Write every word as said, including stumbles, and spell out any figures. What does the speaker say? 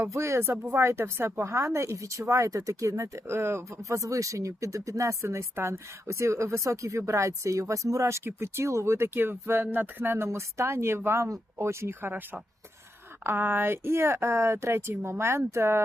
Ви забуваєте все погане і відчуваєте такі, знаєте, е, возвишені, під, піднесений стан, оці високі вібрації, у вас мурашки по тілу, ви такі в натхненному стані, вам очень хорошо. А, і е, третій момент.